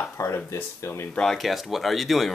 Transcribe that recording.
Part of this filming broadcast. What are you doing?